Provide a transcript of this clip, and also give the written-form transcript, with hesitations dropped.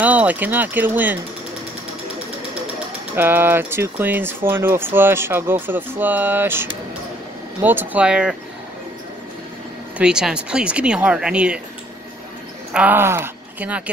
No, I cannot get a win. 2 queens, 4 into a flush. I'll go for the flush. Multiplier. 3 times. Please give me a heart. I need it. Ah, I cannot get.